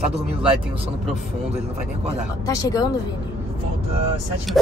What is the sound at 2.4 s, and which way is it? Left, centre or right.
Speech, centre.